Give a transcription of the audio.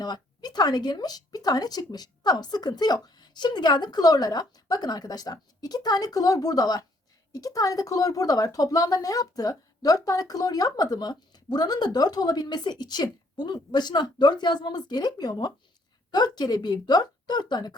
Var. Bir tane girmiş, bir tane çıkmış. Tamam, sıkıntı yok. Şimdi geldim klorlara. Bakın arkadaşlar, iki tane klor burada var. İki tane de klor burada var. Toplamda ne yaptı? 4 tane klor yapmadı mı? Buranın da 4 olabilmesi için bunun başına 4 yazmamız gerekmiyor mu? 4 kere 1 4. 4 tane.